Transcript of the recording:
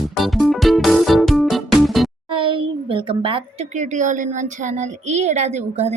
Hi, welcome back to Cutie All in One channel. ఈ ఏడాది ఉగాది.